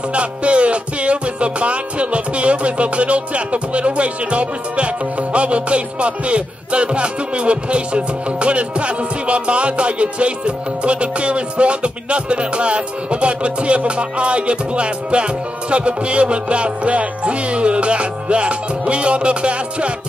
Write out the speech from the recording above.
Not fair. Fear is a mind killer. Fear is a little death, obliteration, all respect. I will face my fear. Let it pass through me with patience. When it's past, I see my mind's eye adjacent. When the fear is gone, there'll be nothing at last. I wipe a tear from my eye and blast back. Chug a beer and that's that. Yeah, that's that. We on the fast track.